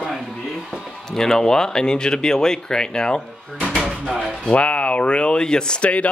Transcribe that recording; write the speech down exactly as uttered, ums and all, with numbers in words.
Trying to be. You know what? I need you to be awake right now. Had a pretty rough night. Wow, really? You stayed up?